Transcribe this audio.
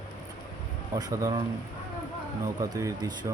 অসাধারণ নৌকা তৈরির দৃশ্য।